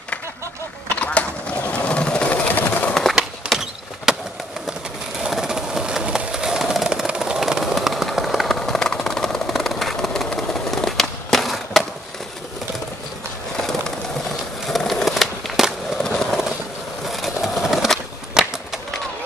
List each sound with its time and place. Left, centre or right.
0.9 s sewing machine: centre
2.9 s skateboard: centre
3.2 s a sound: centre
5.2 s train: centre
14.7 s skateboard: centre
17.1 s skateboard: centre